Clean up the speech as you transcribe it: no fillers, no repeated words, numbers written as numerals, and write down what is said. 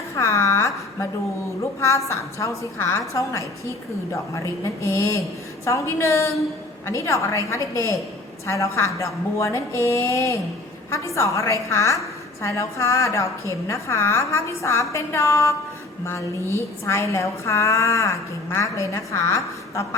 คะมาดูรูปภาพ 3 ช่องสิคะ ช่องไหนที่คือดอกมะลินั่นเอง ช่องที่ 1 อันนี้ดอกอะไรคะเด็กๆ ใช่แล้วค่ะ ดอกบัวนั่นเอง ภาพที่ 2 อะไรคะ ใช่แล้วค่ะ ดอกเข็มนะคะ ภาพที่ 3 เป็นดอกมะลิใช่แล้วค่ะ เก่งมากเลยนะคะ ต่อไป